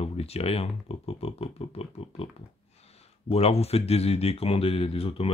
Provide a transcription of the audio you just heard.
Vous les tirez, hein. Hop, hop, hop, hop, hop, hop, hop, hop. Ou alors vous faites des automates.